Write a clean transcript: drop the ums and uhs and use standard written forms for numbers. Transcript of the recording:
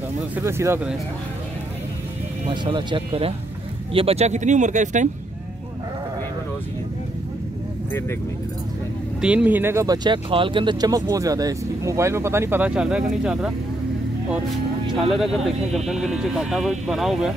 मतलब फिर सीधा करें इसको। माशाल्लाह चेक करें। ये बच्चा कितनी उम्र का है इस टाइम? 3 महीने का बच्चा है। खाल के अंदर चमक बहुत ज़्यादा है इसकी। मोबाइल में पता नहीं पता चल रहा है कि नहीं चल रहा। और झालर अगर देखें गर्दन के नीचे कांटा बना हुआ है।